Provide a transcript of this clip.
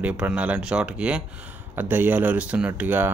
ఎప్పుడన్నా అలాంటి చోటకి, ఆ దయ్యాలు అరుస్తున్నట్టుగా.